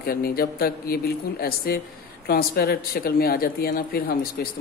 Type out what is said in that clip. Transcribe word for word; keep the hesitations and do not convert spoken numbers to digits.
करनी, जब तक ये बिल्कुल ऐसे ट्रांसपेरेंट शक्ल में आ जाती है ना, फिर हम इसको इस्तेमाल।